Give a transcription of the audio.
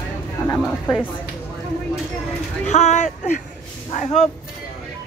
And I'm gonna place hot. I hope.